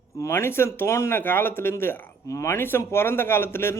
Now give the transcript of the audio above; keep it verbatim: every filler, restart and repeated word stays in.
மனுஷன் தோணின காலத்துலேருந்து, மனுஷன் பிறந்த காலத்துலேருந்து.